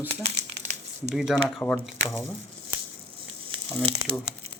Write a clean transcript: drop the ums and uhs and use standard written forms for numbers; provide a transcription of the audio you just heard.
দুই দানা খাবার দিতে হবে। আমি একটু।